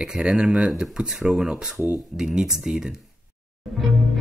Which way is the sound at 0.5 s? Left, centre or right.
Centre.